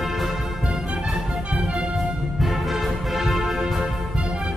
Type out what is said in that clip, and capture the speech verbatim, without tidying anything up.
(no speech)